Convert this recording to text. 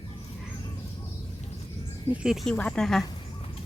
นี่คือที่วัดนะคะ